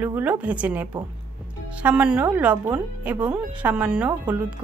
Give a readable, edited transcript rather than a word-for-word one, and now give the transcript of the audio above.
আলুগুলো ভেজে নেব। সামান্য লবণ এবং সামান্য হলুদ।